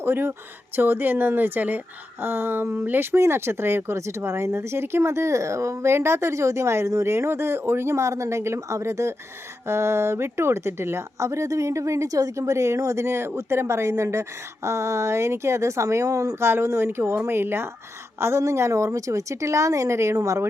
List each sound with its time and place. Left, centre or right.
0.0 s speech: right
16.4 s speech: right